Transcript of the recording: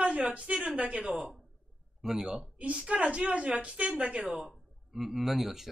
わじわ来てるんだけど。何が？石からじわじわ来てんだけど。何が来て